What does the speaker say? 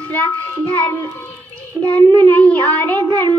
दूसरा धर्म नहीं और धर्म।